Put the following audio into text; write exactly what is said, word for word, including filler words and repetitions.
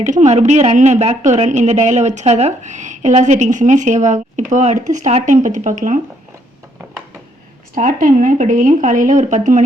மறுபடியும் run, back to run இந்த டயலை வச்சாதான் எல்லா செட்டிங்ஸுமே சேவ் ஆகும். இப்போது அடுத்து ஸ்டார்ட் டைம் பற்றி பார்க்கலாம். ஸ்டார்ட் டைம்னா இப்போ டெய்லியும் காலையில் ஒரு பத்து மணி.